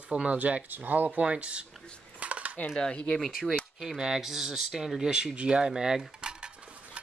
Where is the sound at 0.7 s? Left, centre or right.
Right.